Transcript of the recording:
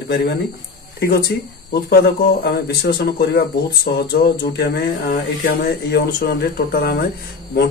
ପାରିବାନି। ଠିକ ଅଛି, ଉତ୍ପାଦକ ଆମେ ବିଶ୍ଳେଷଣ କରିବା ବହୁତ ସହଜ। ଯୋଉଠି ଆମେ ଏଇଠି ଆମେ ଏଇ ଅନୁଶୀଳନରେ ଟୋଟାଲ ଆମେ।